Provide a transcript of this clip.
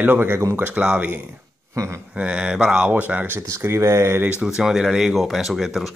Perché comunque Sclavi è bravo, cioè anche se ti scrive le istruzioni della Lego penso che te lo